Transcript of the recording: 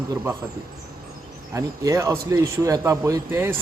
करपा खातीर. आनी हे असले इशू येता पळय ते.